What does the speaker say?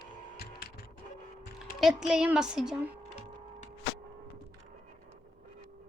Bekleyin, basacağım.